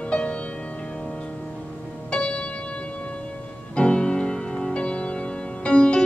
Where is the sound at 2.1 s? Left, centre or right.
Left.